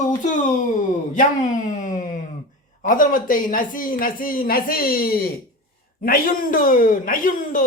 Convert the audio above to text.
உசு யம். அதர்மத்தை நசி நசி நசி, நயுண்டு நயுண்டு.